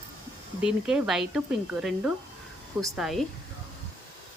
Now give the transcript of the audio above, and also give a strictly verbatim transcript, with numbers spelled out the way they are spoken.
దీనికే white, pink రెండు పూస్తాయి.